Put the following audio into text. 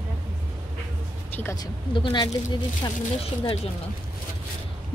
ঠিক আছে, দোকান অ্যাড্রেস দিয়ে দিচ্ছি আপনাদের সুবিধার জন্য।